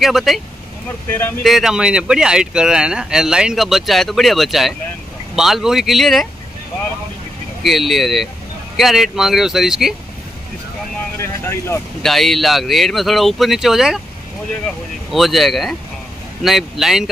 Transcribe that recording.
क्या बताई? उम्र 13 महीने। 13 महीने, बढ़िया हाइट कर रहा है ना। लाइन का बच्चा है तो बढ़िया बच्चा है। बाल पूरी क्लियर है? बाल पूरी क्लियर है। क्या रेट मांग रहे हो सर इसकी? इसका मांग रहे हैं 2.5 लाख। 2.5 लाख। रेट में थोड़ा ऊपर नीचे हो जाएगा? हो जाएगा, हो जाएगा। हो जाएगा है? हाँ। नहीं, लाइन का।